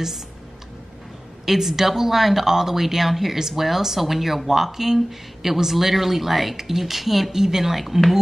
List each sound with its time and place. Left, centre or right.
1.4 s a woman's voice: centre